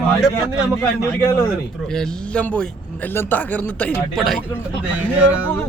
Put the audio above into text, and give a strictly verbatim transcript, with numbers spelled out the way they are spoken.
നമുക്ക് കഞ്ഞി കുടിക്കാമല്ലോ. എല്ലാം പോയി, എല്ലാം തകർന്ന് തരിപ്പടായി.